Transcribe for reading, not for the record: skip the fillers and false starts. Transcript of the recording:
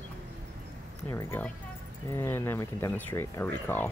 There we go. And then we can demonstrate a recall.